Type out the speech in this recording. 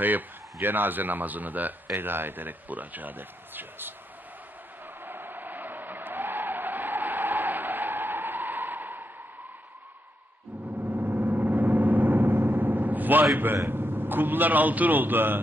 Yıkayıp cenaze namazını da eda ederek buracağa defnedeceğiz. Vay be! Kumlar altın oldu ha.